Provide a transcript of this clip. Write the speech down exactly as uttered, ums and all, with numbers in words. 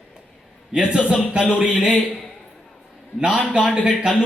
S S M கல்லூரியிலே நான்கு ஆண்டுகள் கல்லூரி.